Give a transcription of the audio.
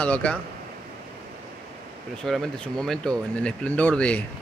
Acá, pero seguramente en su momento, en el esplendor de